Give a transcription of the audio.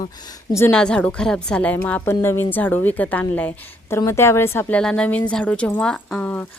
जुना झाडू खराब झाला आहे, मग आपण नवीन झाडू विकत आणला आहे, तर मग त्यावेळेस आपल्याला नवीन झाडू जेव्हा